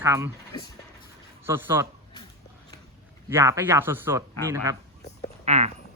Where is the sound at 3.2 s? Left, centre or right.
Centre.